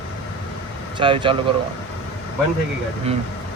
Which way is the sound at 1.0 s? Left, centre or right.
Centre.